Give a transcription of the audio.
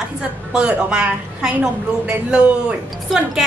ที่จะเปิดออกมาให้นมลูกได้เลย ส่วนแก